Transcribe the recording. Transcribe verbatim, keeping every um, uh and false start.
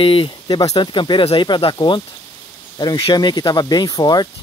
Ter bastante campeiras aí para dar conta. Era um enxame que estava bem forte.